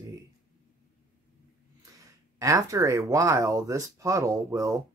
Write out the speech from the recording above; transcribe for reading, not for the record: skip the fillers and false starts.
After a while, this puddle will